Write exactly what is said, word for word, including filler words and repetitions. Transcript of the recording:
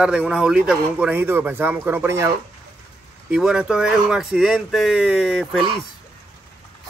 Tarde en una jaulita con un conejito que pensábamos que no preñado. Y bueno, esto es un accidente feliz.